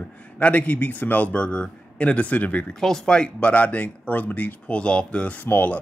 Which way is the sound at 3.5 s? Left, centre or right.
Left.